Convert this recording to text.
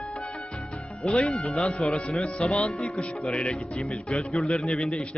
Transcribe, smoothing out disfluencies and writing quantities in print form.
Olayın bundan sonrasını sabahın ilk ışıklarıyla gittiğimiz Gözgürlerin evinde.